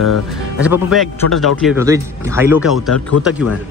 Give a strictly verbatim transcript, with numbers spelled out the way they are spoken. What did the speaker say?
अच्छा पप्पू भाई, एक छोटा सा डाउट क्लियर कर दो, हाई लो क्या होता है, होता क्यों है?